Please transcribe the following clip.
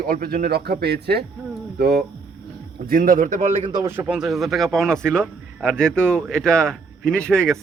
অল্পের জন্য রক্ষা পেয়েছে। তো জিন্দা ধরতে পারলে কিন্তু অবশ্য 50,000 টাকা পাওনা ছিল, আর যেহেতু এটা ফিনিশ হয়ে গেছে।